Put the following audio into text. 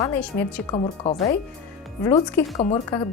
Śmierci komórkowej w ludzkich komórkach.